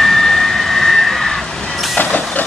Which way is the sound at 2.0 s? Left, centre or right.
Left.